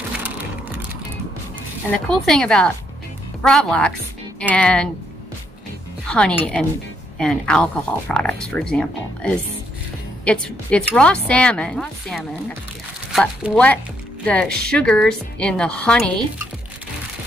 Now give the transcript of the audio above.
And the cool thing about Gravlax and honey and alcohol products, for example, is it's raw salmon, but what the sugars in the honey